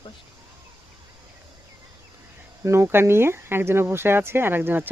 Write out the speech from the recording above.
নৌকা নিয়ে একজনে বসে আছে আর একজন।